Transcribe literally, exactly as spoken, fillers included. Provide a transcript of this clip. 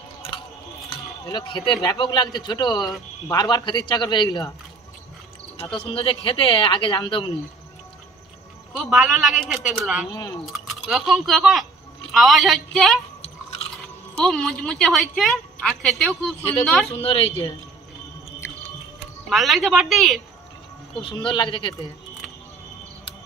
এগুলো খেতে ব্যাপক লাগছে, ছোট বারবার খেতে ইচ্ছা করবে এগুলো। এত সুন্দর যে খেতে আগে জানতাম না। খুব ভালো লাগে খেতে এগুলো। হুম। কীরকম কীরকম আওয়াজ হচ্ছে, খুব মুচমুচে হয়েছে আর খেতেও খুব সুন্দর। খেতে খুব সুন্দর হয়েছে। ভালো লাগছে বড়দি? খুব সুন্দর লাগছে খেতে।